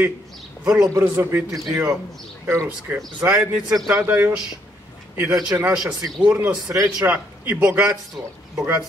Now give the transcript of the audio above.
Vrlo brzo biti dio Europske zajednice tada još i da će naša sigurnost, sreća i bogatstvo.